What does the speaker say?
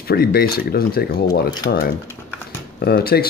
Pretty basic. It doesn't take a whole lot of time. It takes